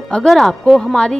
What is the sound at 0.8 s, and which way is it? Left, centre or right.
Speech, centre.